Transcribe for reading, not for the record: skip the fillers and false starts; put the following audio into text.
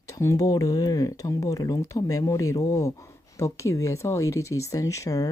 정보를 long-term memory로 넣기 위해서 it is essential.